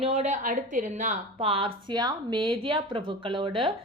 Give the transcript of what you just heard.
അടുത്തിരുന്ന പാർസ്യ, മേദ്യ പ്രഭുക്കളോട്